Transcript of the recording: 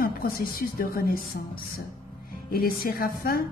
Un processus de renaissance. Et les séraphins